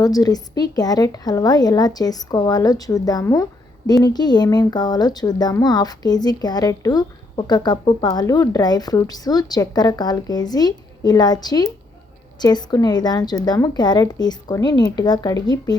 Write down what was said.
రోజు recipe carrot halwa ఎలా చేసుకోవాలో చూద్దాము. దీనికి ఏమేం కావాలో చూద్దాము. Half KG carrot, ఒక కప్పు పాలు, డ్రై ఫ్రూట్స్, చక్కెర కాలు కేజీ, ఇలాచి. చేసుకునే విధానం చూద్దాము. క్యారెట్ తీసుకొని నీట్గా కడిగి పీల్.